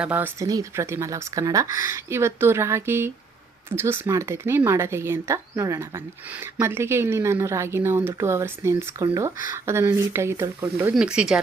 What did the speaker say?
ಭಾವಿಸ್ತೀನಿ. ಇದು ಪ್ರತಿಮಾ ಲಾಗ್ಸ್ ಕನ್ನಡ. ಇವತ್ತು ರಾಗಿ ಜ್ಯೂಸ್ ಮಾಡ್ತಾಯಿದ್ದೀನಿ. ಮಾಡೋದು ಹೇಗೆ ಅಂತ ನೋಡೋಣ ಬನ್ನಿ. ಮೊದಲಿಗೆ ಇಲ್ಲಿ ನಾನು ರಾಗಿನ ಒಂದು 2 ಅವರ್ಸ್ ನೆನೆಸ್ಕೊಂಡು ಅದನ್ನು ನೀಟಾಗಿ ತೊಳ್ಕೊಂಡು ಮಿಕ್ಸಿ ಜಾರ್.